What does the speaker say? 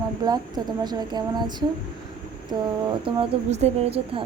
Blog. তো তোমরা সবাই কেমন আছো? তো তোমরা তো বুঝতেই পেরেছো।